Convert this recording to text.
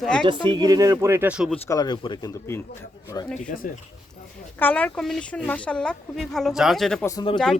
এটা সি গ্রিনের উপরে, এটা সবুজ কালারের উপরে কিন্তু প্রিন্ট করা, ঠিক আছে? কালার কম্বিনেশন মাশাআল্লাহ খুবই ভালো হবে। যার যেটা পছন্দ হবে। যার।